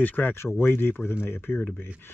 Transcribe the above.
These cracks are way deeper than they appear to be.